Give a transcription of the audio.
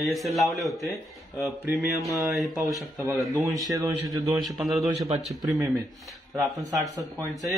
SL लावले होते. Premium हे पाहू शकता बघा, 200, 200, 215, 205चे प्रीमियम आहे. तर आपण 60-60 पॉईंटचा.